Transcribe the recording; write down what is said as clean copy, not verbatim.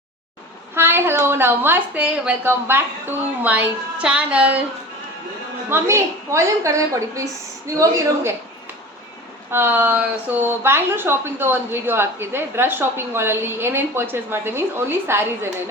Hi, hello, ನಮಸ್ತೆ, welcome back to my channel. Mummy, volume ಕಡಿಮೆ ಕೊಡಿ ಪ್ಲೀಸ್, ನೀವು ಹೋಗಿ ರೂಮ್ಗೆ. ಸೊ ಬ್ಯಾಂಗ್ಳೂರ್ ಶಾಪಿಂಗ್ದು ಒಂದು ವಿಡಿಯೋ ಹಾಕಿದ್ದೆ. ಡ್ರೆಸ್ ಶಾಪಿಂಗ್ ಮಾಲಲ್ಲಿ ಏನೇನು ಪರ್ಚೇಸ್ ಮಾಡಿದೆ, ಮೀನ್ಸ್ ಓನ್ಲಿ ಸ್ಯಾರೀಸ್ ಏನೇನು.